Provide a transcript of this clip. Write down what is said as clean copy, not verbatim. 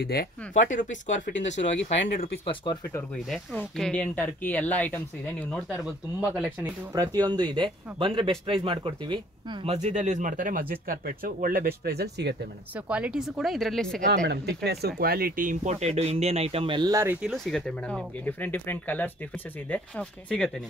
ಇದೆ. ₹40 square feet ಇಂದ ಶುರುವಾಗಿ ₹500 per square feet ವರೆಗೂ ಇದೆ. ಇಂಡಿಯನ್, ಟರ್ಕಿ ಎಲ್ಲ ಐಟಮ್ಸ್ ಇದೆ. ನೀವು ನೋಡ್ತಾ ಇರ್ಬೋದು, ತುಂಬಾ ಕಲೆಕ್ಷನ್ ಪ್ರತಿಯೊಂದು ಇದೆ. ಬಂದ್ರೆ ಬೆಸ್ಟ್ ಪ್ರೈಸ್ ಮಾಡ್ಕೊಡ್ತೀವಿ. ಮಸ್ಜಿದ್ ಅಲ್ಲಿ ಯೂಸ್ ಮಾಡ್ತಾರೆ, ಮಸ್ಜಿದ್ ಕಾರ್ಪೆಟ್ಸ್ ಒಳ್ಳೆ ಬೆಸ್ಟ್ ಪ್ರೈಸ್ ಅಲ್ಲಿ ಸಿಗುತ್ತೆ madam. So qualities ಕೂಡ ಇದರಲ್ಲೇ ಸಿಗುತ್ತೆ. Madam, thickness, quality, imported, Indian item ಎಲ್ಲಾ ರೀತಿಲೂ ಸಿಗುತ್ತೆ ಮೇಡಮ್ ನಿಮಗೆ. Different different colours differences ಇದೆ, ಸಿಗುತ್ತೆ ನಿಮ್ಗೆ.